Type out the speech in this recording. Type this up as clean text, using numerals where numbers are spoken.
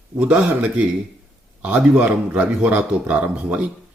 ఉదాహరణకి ఆదివారం రవిహోరాతో ప్రారంభమై